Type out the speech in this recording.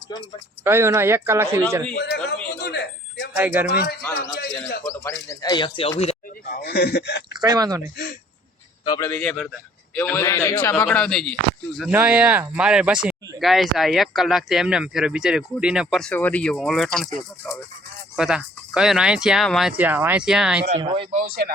કયું ના, એક કલાકથી વિચાર. હાય ગરમી. ફોટો પાડી દે. એ યક્ષી ઊભી. કઈ વાંધો નહીં. તો આપણે બે જાય ભરતા. એવું હોય તો રિક્ષા પકડાવ દેજે. ના યા મારે પછી ગાઈસ, આ એક કલાકથી એમને એમ ફેરો, બિચારી ઘોડીને પરસો વરી ગયો, ઓલો હેઠો નથી કરતો. હવે પતા કયો ને, અહીંથી આમ, અહીંથી આમ, અહીંથી આમ, અહીંથી આમ. લોહી બહુ છે ને.